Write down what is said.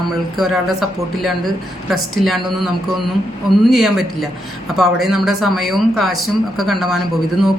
നമ്മൾക്ക് ഒരാളുടെ സപ്പോർട്ടില്ലാണ്ട് റെസ്റ്റ് ഇല്ലാണ്ടൊന്നും നമുക്കൊന്നും ചെയ്യാൻ പറ്റില്ല. അപ്പോൾ അവിടെ നമ്മുടെ സമയവും കാശും ഒക്കെ കണ്ടമാനം പോകും. ഇത്.